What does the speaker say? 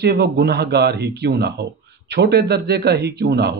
वो गुनाहगार ही क्यों ना हो, छोटे दर्जे का ही क्यों ना हो।